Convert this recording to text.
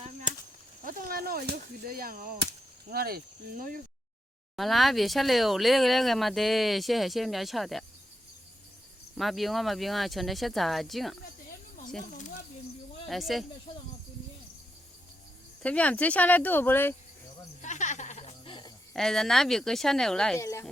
Maqlar bif shar le-awq ler laer ghae ma de, sher haeq sher myav shar-eu taef. Maqbif nga maqbif nga cawq nae shar dzaq jir nga. Sher. Teumyav mqtser shar laer dur-eu beu le. Zaqnav bif keuv shar nae-euq lar-iq.